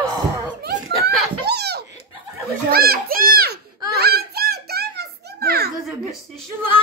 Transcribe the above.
Без да се.